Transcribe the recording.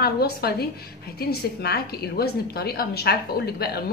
الوصفة دي هتنسف معاكي الوزن بطريقة مش عارفه أقول لك بقى.